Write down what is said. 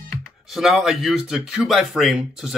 So now I use the cube by frame to set.